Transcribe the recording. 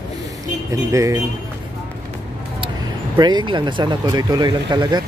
And then praying lang na sana tuloy-tuloy lang talaga.